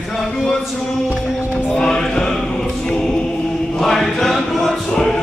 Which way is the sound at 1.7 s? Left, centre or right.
Centre.